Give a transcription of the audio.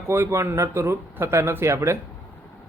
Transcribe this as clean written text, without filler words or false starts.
કોઈ પણ નડતરૂપ થતા નથી આપણે.